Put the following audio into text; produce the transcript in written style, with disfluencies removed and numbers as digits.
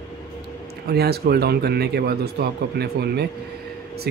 और यहाँ scroll down करने के बाद दोस्तों आपको अपने फ़ोन में।